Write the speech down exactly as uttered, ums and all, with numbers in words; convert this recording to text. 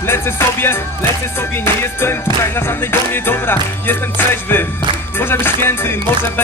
Lecę sobie, lecę sobie, nie jestem tutaj na żadnej bombie, dobra, jestem trzeźwy. Może być święty, może.